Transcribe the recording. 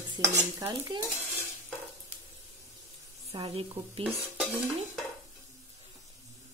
Mixie में निकाल के सारे को पीस लेंगे।